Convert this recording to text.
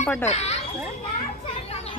పడ్డారు.